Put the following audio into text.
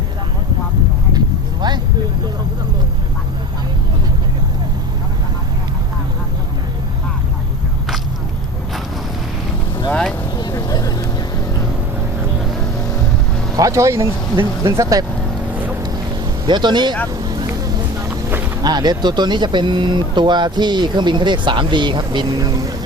สวย สวย ขอโชว์อีกหนึ่ง step เดี๋ยวตัวนี้ เดี๋ยวตัวนี้จะเป็นตัวที่เครื่องบินเขาเรียก 3D ครับบิน